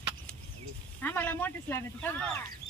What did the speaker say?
आम्हाला मोठेच लागत का?